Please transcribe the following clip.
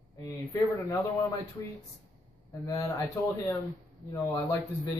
And he favorited another one of my tweets. And then I told him, you know, I liked his video.